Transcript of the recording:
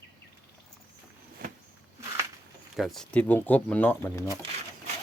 ก็สิติดวงกบมันเนาะบัดนี้เนาะ